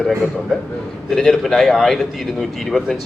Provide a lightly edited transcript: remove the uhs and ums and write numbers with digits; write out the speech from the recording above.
രംഗത്തുണ്ട്. തിരഞ്ഞെടുപ്പിനായി 1225.